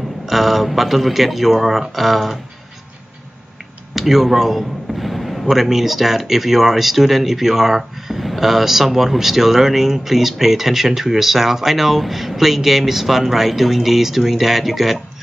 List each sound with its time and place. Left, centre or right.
0.3 s a man's voice: centre
3.9 s a man's voice: centre